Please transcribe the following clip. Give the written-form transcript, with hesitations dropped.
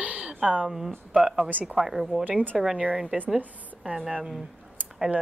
But obviously quite rewarding to run your own business. And I learned.